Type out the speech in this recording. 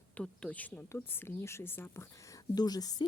То точно, тут сильніший запах. Дуже сильний.